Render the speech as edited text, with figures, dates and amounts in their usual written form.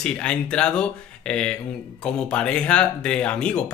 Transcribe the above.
Decir, ha entrado como pareja de amigos.